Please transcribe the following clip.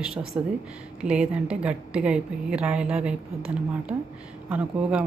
వస్తుంది. లేదంటే గట్టిగా అయిపోయి రాయిలాగా అయిపోద్ది అనమాట. అనుకువగా.